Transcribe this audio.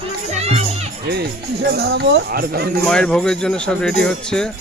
মায়ের ভোগের জন্য সব রেডি হচ্ছে।